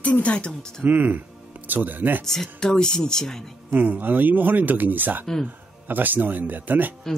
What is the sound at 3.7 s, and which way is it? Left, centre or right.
Speech, right.